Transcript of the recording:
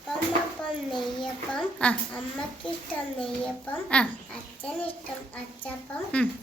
അപ്പം നെയ്യപ്പം, അമ്മക്കിഷ്ടം നെയ്യപ്പം, അച്ഛനിഷ്ടം അച്ചപ്പം.